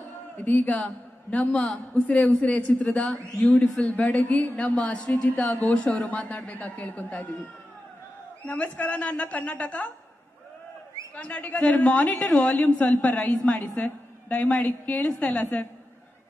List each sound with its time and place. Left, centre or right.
0.4 s a woman's voice: left
8.5 s a woman's voice: left
11.1 s a woman's voice: left